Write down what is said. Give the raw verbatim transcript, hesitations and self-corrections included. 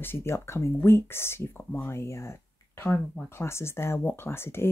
See the upcoming weeks. You've got my uh, time of my classes there, what class it is.